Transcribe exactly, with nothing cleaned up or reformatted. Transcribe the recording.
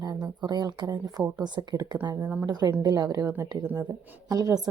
കുറേ ആൾക്കാർ അതിന്റെ ഫോട്ടോസൊക്കെ എടുക്കുന്നായിരുന്നു. നമ്മുടെ ഫ്രണ്ടിലാണ് അവർ വന്നിട്ടിരുന്നത്. നല്ല രസം.